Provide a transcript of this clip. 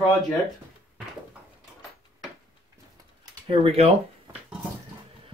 Project. Here we go.